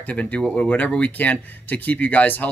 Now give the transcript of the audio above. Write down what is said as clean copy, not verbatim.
And do whatever we can to keep you guys healthy.